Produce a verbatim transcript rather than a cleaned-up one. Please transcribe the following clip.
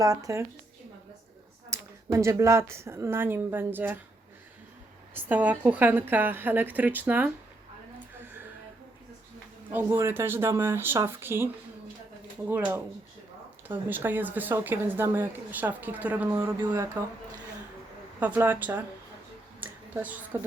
Blaty. Będzie blat, na nim będzie stała kuchenka elektryczna. U góry też damy szafki. W ogóle to mieszkanie jest wysokie, więc damy jakieś szafki, które będą robiły jako pawlacze. To jest wszystko.